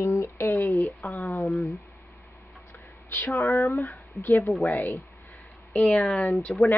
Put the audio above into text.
A charm giveaway, and when